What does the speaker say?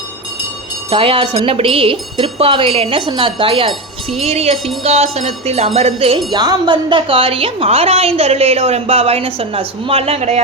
தாயார் சொன்னபடி திருப்பாவையில் என்ன சொன்னார் தாயார்? சீரிய சிங்காசனத்தில் அமர்ந்து யாம் வந்த காரியம் ஆராய்ந்து அருளேலோ ரெம்பாவாய்னு சொன்னார். சும்மாலாம் கிடையாது.